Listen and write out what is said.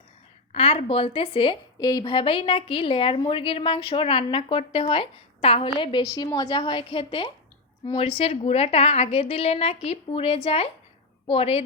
আর বলতেছে এইভাবেই নাকি লেয়ার মুরগির মাংস রান্না করতে হয়, তাহলে বেশি মজা হয় খেতে। মরিচের গুঁড়াটা আগে দিলে নাকি পুড়ে যায়, পরে।